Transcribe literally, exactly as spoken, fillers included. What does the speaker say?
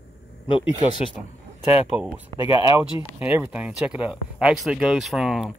Little ecosystem. Tadpoles. They got algae and everything. Check it out. Actually, it goes from